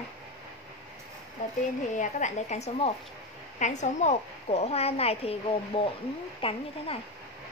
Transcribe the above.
Đầu tiên thì các bạn lấy cánh số 1. Cánh số 1 của hoa này thì gồm 4 cánh như thế này.